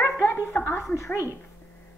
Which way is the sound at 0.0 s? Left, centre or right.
Left.